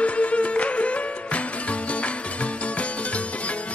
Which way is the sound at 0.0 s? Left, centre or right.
Left.